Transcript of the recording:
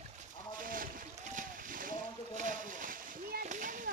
আমাদের।